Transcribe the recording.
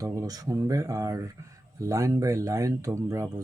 কথাগুলো শুনবে আর line by line তোমরা।